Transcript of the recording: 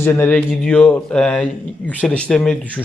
Nereye gidiyor? Yükselişte mi, düşüş?